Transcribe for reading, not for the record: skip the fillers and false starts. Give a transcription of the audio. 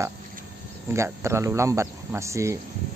nggak terlalu lambat, masih.